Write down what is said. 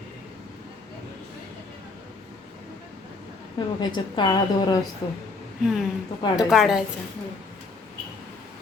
हे बघ, ह्याच्यात काळा दोरा असतो. तो तो काढायचा. काढायचा. हो.